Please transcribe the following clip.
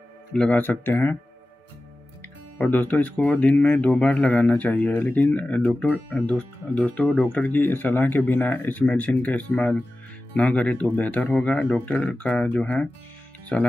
लगा सकते हैं। और दोस्तों इसको दिन में 2 बार लगाना चाहिए, लेकिन दोस्तों डॉक्टर की सलाह के बिना इस मेडिसिन का इस्तेमाल ना करें तो बेहतर होगा। डॉक्टर का जो है सलाह।